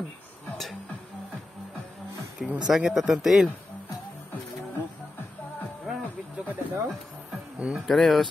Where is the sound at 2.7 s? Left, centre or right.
Centre.